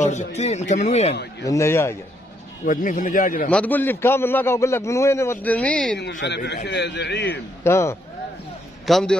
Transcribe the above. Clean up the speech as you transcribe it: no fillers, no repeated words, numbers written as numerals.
60. انت من وين؟ من نياجة. ود مين في النجاجرة؟ ما تقول لي بكام الناقة وأقول لك من وين ود مين؟ على 20 يا زعيم. ها كم دي؟